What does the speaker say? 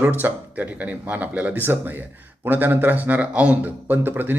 त्या ठिकाणी मान आपल्याला दिसत नाही आहे. पुन्हा त्यानंतर असणार औंध, पंतप्रतिनिधी.